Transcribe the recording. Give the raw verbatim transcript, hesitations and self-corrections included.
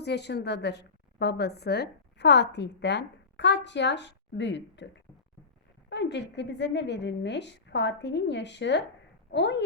Yaşındadır. Babası Fatih'ten kaç yaş büyüktür? Öncelikle bize ne verilmiş? Fatih'in yaşı on.